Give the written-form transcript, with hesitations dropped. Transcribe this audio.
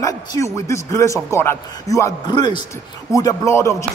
You with this grace of God. You are graced with the blood of Jesus.